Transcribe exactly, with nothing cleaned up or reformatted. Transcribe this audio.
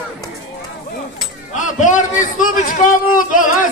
А борний Слубичкому до.